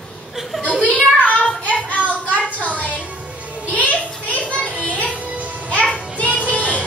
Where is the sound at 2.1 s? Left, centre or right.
Left.